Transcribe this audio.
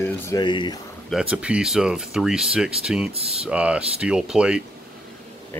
That's a piece of 3/16 steel plate.